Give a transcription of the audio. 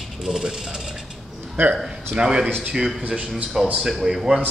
A little bit that way. There. So now we have these two positions called sit wave 1,